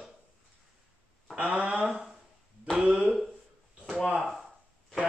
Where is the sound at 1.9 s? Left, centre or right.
Centre.